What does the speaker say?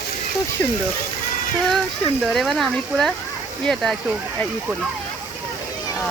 খুব সুন্দর, খুব সুন্দর। এবার আমি পুরা ইয়েটা একটু করি।